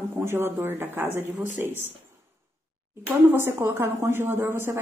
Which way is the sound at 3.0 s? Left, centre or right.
Right.